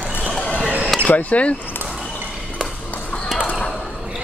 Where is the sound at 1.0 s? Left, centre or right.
Left.